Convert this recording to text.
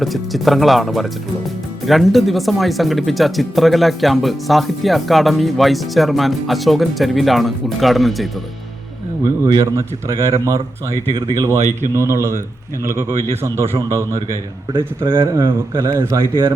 ചിത്രങ്ങളാണ് വരച്ചിട്ടുള്ളത്. 2 ദിവസമായി സംഘടിപ്പിച്ച ചിത്രകലാ ക്യാമ്പ് സാഹിത്യ academy vice chairman Ashokan ചരുവിലാണ് ഉദ്ഘാടനം ചെയ്തത്. ഉയർന്ന ചിത്രകാരന്മാർ സാഹിത്യകൃതികൾ വായിക്കുന്നു എന്നുള്ളത് ഞങ്ങൾക്കൊക്കെ വലിയ സന്തോഷം ഉണ്ടാകുന്ന ഒരു കാര്യമാണ്. ഇവിടെ സാഹിത്യകാരന്മാർ.